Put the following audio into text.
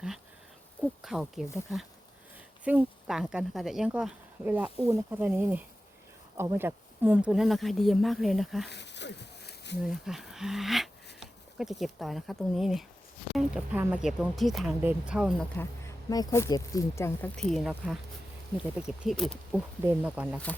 คะ คุกเข่าเก็บนะคะ ซึ่งต่างกันนะคะแต่ยังก็เวลาอู้นะคะตอนนี้นี่ ออกมาจากมุมตรงนั้นนะคะ ดีมากเลยนะคะ นี่นะคะ ก็จะเก็บต่อนะคะ ตรงนี้นี่ จะพามาเก็บตรงที่ทางเดินเข้านะคะ ไม่ค่อยเก็บจริงจังสักทีนะคะ มีแต่ไปเก็บที่อื่นอู้เดินมาก่อนนะคะ